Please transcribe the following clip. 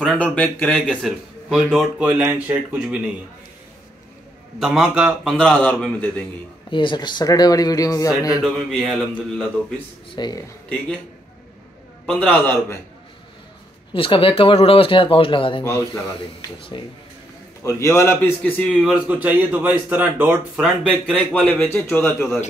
Front और back crack है सिर्फ, कोई डॉट कोई लाइन शेड कुछ भी नहीं है। धमाका 15,000 रुपए में दे देंगे। ये सैटरडे वाली वीडियो में भी आपने सैटरडे में भी है अल्हम्दुलिल्लाह 2 पीस। सही है, ठीक है, 15,000 रुपए। जिसका बैक कवर टूटा हुआ उसके साथ पाउच लगा देंगे। पाउच लगा देंगे, सही। और ये वाला पीस किसी भी व्यूअर्स को चाहिए तो भाई इस तरह dot front back crack वाले बेचे 14-14।